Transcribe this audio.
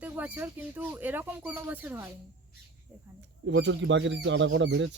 প্রত্যেক বছর, কিন্তু এরকম কোনো বছর হয়নি এখানে। এবছর কি বাঘের একটু আনাগোনা বেড়েছে?